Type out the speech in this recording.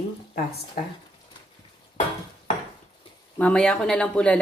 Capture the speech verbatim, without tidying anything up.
Pasta. Mamaya ko na lang po lalagyan.